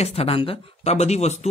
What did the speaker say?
સ્થળાંતર. તો આ બધી વસ્તુ.